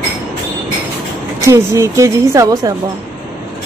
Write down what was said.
KG, KG hisabo se abo.